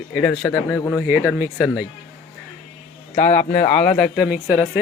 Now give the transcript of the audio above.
এটার সাথে আপনার কোনো হেড আর মিক্সার নাই, তার আপনার আলাদা একটা মিক্সার আছে।